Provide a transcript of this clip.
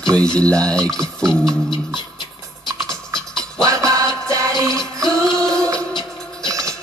Crazy like a fool. What about Daddy Cool?